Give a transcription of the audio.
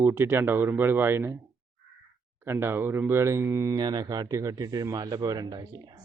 കൂട്ടിയിട്ട് കണ്ടോ ഉറുമ്പുകൾ പായണ് കണ്ടോ? ഉറുമ്പുകൾ ഇങ്ങനെ കാട്ടി കാട്ടിയിട്ട് മല പോലെ ഉണ്ടാക്കി.